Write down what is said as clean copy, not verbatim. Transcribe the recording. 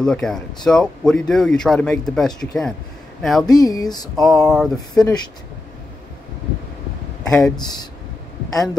Look at it. So what do you do? You try to make it the best you can. Now these are the finished heads and